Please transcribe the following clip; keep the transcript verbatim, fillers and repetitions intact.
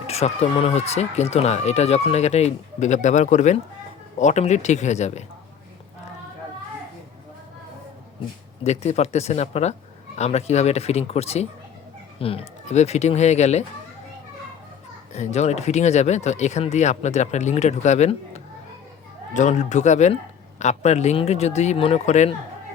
একটু শক্ত মনে হচ্ছে, কিন্তু না, এটা যখন নাকি আপনি ব্যবহার করবেন অটোমেটিক ঠিক হয়ে যাবে। দেখতে পারতেছেন আপনারা আমরা কিভাবে এটা ফিটিং করছি। হুম, এভাবে ফিটিং হয়ে গেলে, যখন এটা ফিটিং হয়ে যাবে তো এখান দিয়ে আপনাদের আপনার লিঙ্গটা ঢুকাবেন। যখন ঢুকাবেন আপনার লিঙ্গে যদি মনে করেন।